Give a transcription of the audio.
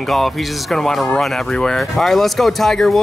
golf. He's just gonna wanna run everywhere. All right, let's go, Tiger.